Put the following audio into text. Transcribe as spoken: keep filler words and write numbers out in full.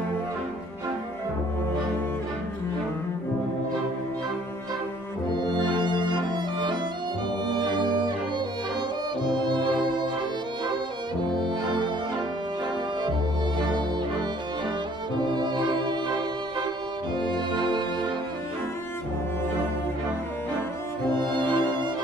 (no speech)